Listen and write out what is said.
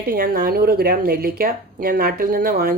ഞാൻ 400 ഗ്രാം നെല്ലിക്ക ഞാൻ നാട്ടിൽ നിന്ന്.